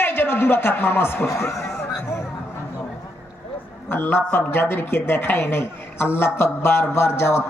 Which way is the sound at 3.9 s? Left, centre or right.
Left.